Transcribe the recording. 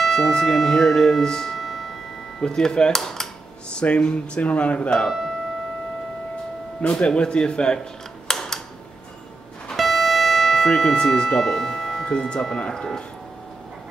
So once again, here it is with the effect, same harmonic without. Note that with the effect, the frequency is doubled because it's up an octave.